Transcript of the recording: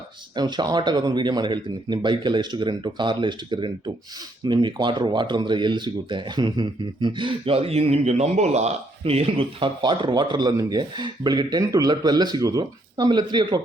ಶಾರ್ಟಾಗಿ ಅದೊಂದು ವೀಡಿಯೋ ಮಾಡಿ ಹೇಳ್ತೀನಿ. ನಿಮ್ಮ ಬೈಕೆಲ್ಲ ಎಷ್ಟು ರೆಂಟು, ಕಾರ್ಲ್ಲ ಎಷ್ಟು ರೆಂಟು, ನಿಮಗೆ ಕ್ವಾರ್ಟರ್ ವಾಟ್ರ್ ಅಂದರೆ ಎಲ್ಲಿ ಸಿಗುತ್ತೆ? ಅದು ಈಗ ನಿಮಗೆ ನಂಬೋಲ್ಲ, ಏನು ಗೊತ್ತಾ? ಕ್ವಾರ್ಟರ್ ವಾಟ್ರೆಲ್ಲ ನಿಮಗೆ ಬೆಳಗ್ಗೆ 10 to 12 ಸಿಗೋದು. ಆಮೇಲೆ 3 ಓ ಕ್ಲಾಕ್.